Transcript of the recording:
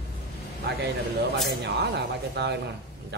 Ba cây này mình lựa ba cây nhỏ nè, ba cây tơ nè.